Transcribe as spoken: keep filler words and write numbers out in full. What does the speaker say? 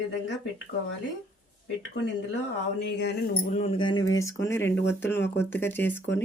విధంగా పెట్టుకోవాలి. పెట్టుకుని ఇందులో ఆవు నెయ్యి కానీ నువ్వుల నూనె కానీ వేసుకొని రెండు ఒత్తులను ఒక ఒత్తుగా చేసుకొని.